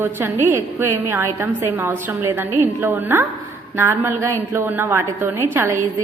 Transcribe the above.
వచ్చండి. ఎక్కువ ఏమి ఐటమ్స్ ఏమి అవసరం లేదండి. ఇంట్లో ఉన్న నార్మల్గా ఇంట్లో ఉన్న వాటితోనే చాలా ఈజీ.